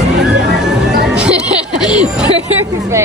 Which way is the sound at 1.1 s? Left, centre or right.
Centre.